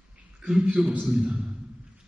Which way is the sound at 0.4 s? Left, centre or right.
Centre.